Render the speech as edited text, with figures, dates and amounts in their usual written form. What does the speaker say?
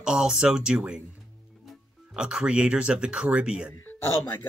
Also doing a Creators of the Caribbean. Oh my God.